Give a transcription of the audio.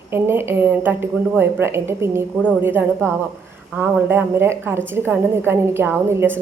എന്നെ തട്ടിക്കൊണ്ട് പോയപ്പോൾ എന്റെ പിന്നിൽ കൂടെ ഓടിയതാണ് പാവം. ആ അവളുടെ അമ്മയുടെ കരച്ചിൽ കണ്ടു നിൽക്കാൻ എനിക്കാവുന്നില്ല.